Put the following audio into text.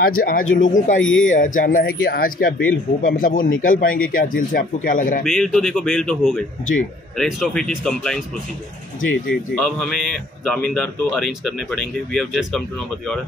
आज लोगों का ये जानना है कि आज क्या बेल हो, मतलब वो निकल पाएंगे क्या जेल से, आपको क्या लग रहा है? बेल तो देखो, बेल तो हो गई। जी। Rest of it is compliance procedure. जी जी जी। अब हमें जामीनदार तो अरेंज करने पड़ेंगे। We have just come to know about the order.